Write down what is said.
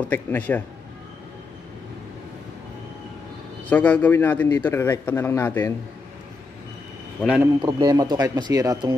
Protect na siya. So gagawin natin dito, rerekta na lang natin. Wala namang problema to kahit masira tong.